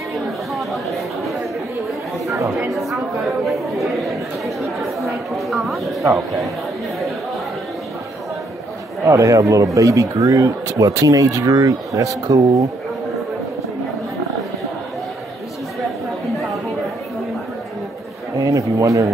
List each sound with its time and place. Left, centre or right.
0.6 s chatter: centre
2.7 s speech: centre
6.0 s speech: right
9.0 s speech: right
18.4 s speech: right